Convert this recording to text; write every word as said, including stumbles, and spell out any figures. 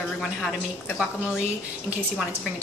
Everyone how to make the guacamole in case you wanted to bring it.